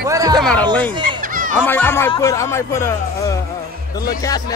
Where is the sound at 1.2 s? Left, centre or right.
Right.